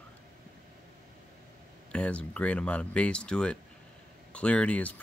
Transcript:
It has a great amount of bass to it. Clarity is